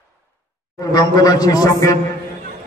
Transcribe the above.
বঙ্গবাসীর সঙ্গে।